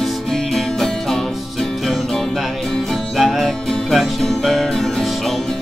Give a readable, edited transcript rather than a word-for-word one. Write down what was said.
Sleep, I toss and turn all night like a crash and burn.